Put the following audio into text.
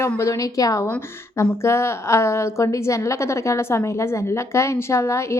9 മണിയൊക്കെ ആവും. നമുക്ക് കൊണ്ട് ഈ ജനലൊക്കെ തുറക്കാനുള്ള സമയമില്ല. ജനലൊക്കെ ഇൻഷാ അള്ളാ ഈ.